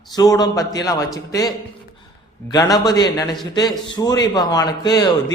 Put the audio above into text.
சூடம் பத்தியெல்லாம் வச்சுக்கிட்டு கணபதியை நினச்சிக்கிட்டு சூரிய பகவானுக்கு.